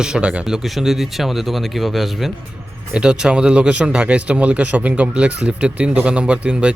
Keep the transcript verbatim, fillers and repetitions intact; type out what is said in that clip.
টাকা। লোকেশন দিয়ে দিচ্ছি আমাদের দোকানে কিভাবে আসবেন। এটা হচ্ছে আমাদের location, Dhaka eastern Mallika shopping complex, লিফটের তিন, দোকান নম্বর তিন বাই।